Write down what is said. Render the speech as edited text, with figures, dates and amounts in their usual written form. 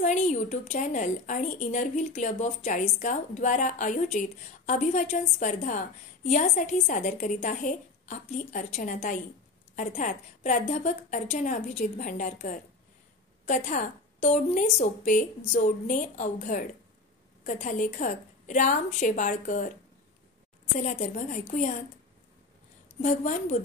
वाणी YouTube channel आणि Inner Wheel club of Chalisgaon द्वारा आयोजित अभिवाचन स्पर्धा यासाठी सादर करीत आहे आपली अर्चनाताई, अर्थात प्राध्यापक अर्चना अभिजित भांडारकर. कथा तोडणे सोपे जोडणे अवघड. कथा लेखक राम शेवाळकर. चला तर मग ऐकूयात. भगवान बुद्ध.